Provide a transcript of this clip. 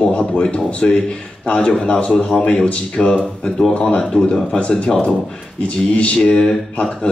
他不会投，所以大家就看到说他后面有几颗很多高难度的翻身跳投，以及一些他。